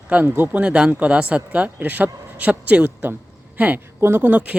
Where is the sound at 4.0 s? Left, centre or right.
Right.